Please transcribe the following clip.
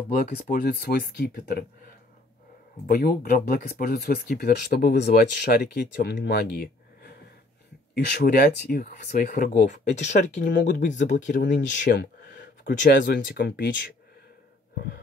Блэк использует свой скипетр. В бою граф Блэк использует свой скипетр, чтобы вызывать шарики темной магии и швырять их в своих врагов. Эти шарики не могут быть заблокированы ничем, включая зонтиком Пич.